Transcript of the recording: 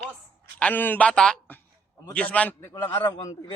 An bata? 10 man. Di ko lang aram kung.